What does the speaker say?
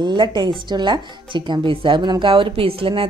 നല്ല ടേസ്റ്റുള്ള chicken piece. അപ്പോൾ നമുക്ക് ആ ഒരു പീസിൽ തന്നെ.